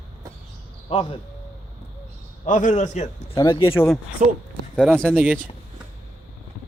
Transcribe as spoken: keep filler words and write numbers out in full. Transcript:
Aferin. Aferin asker. Samet geç oğlum. Sol. Ferhan sen de geç.